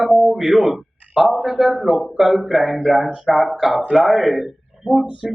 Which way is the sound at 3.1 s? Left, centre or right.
Centre.